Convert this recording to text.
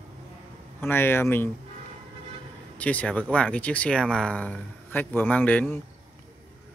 Hôm nay mình chia sẻ với các bạn cái chiếc xe mà khách vừa mang đến.